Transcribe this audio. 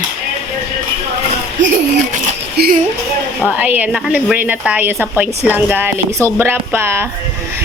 O, ayan, nakalibre na tayo sa points lang galing. Sobra pa.